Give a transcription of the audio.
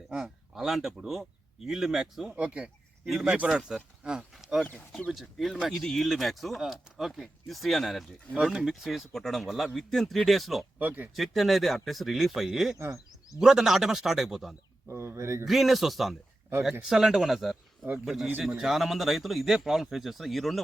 అలాంటప్పుడు yield max ఈ product sir. Okay, చూపించండి ఈల్డ్ మ్యాక్స్. ఇది ఈల్డ్ మ్యాక్స్. ఇది శ్రీయాన్ ఎనర్జీ. ఈ రెండు మిక్స్ చేసి కొట్టడం వల్ల with in 3 days లో చెట్టు అనేది అట్లెస్ రిలీఫ్ అయ్యి గ్రోత్ అనేది ఆటోమేటిక్ స్టార్ట్ అయిపోతుంది. Very good. Greenness వస్తుంది. ఎక్సలెంట్ గా ఉన్నది సార్. ఇది చాలా మంది రైతులు ఇదే ప్రాబ్లం ఫేస్ చేస్తారు. ఈ రెండు.